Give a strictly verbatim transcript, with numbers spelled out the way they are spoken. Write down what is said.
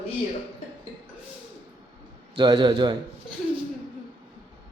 જો જો જો.